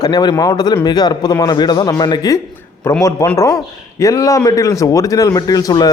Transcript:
கன்னியாகுமரி மாவட்டத்தில் மிக அற்புதமான வீடை தான் நம்ம இன்றைக்கி ப்ரமோட் பண்ணுறோம். எல்லா மெட்டீரியல்ஸும் ஒரிஜினல் மெட்டீரியல்ஸ் உள்ள.